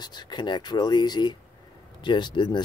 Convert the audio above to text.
Connect real easy, just in the